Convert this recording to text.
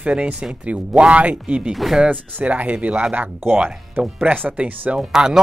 Diferença entre why e because será revelada agora. Então presta atenção, anota.